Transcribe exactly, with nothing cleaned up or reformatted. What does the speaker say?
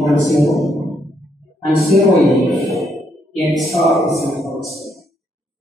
Equal zero and zero if x r is equal zero.